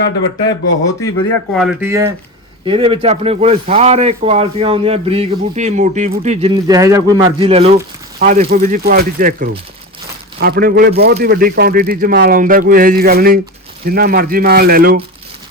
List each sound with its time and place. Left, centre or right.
1.3 s speech: centre; by 15.0 s right